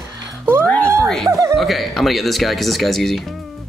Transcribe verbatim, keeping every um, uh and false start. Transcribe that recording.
Three to three. Okay, I'm gonna get this guy because this guy's easy.